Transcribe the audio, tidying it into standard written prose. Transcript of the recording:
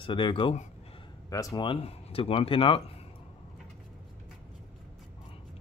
So there we go. That's one. Took one pin out.